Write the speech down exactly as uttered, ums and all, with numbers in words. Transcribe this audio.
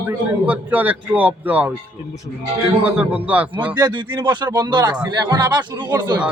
দুই তিন বছর একটু অফ দেওয়া হয়েছিল, তিন বছর বন্ধ আছে। মধ্যে দুই তিন বছর বন্ধ রাখছিল, এখন আবার শুরু করছো।